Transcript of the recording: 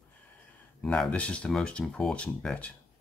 Now this is the most important bit.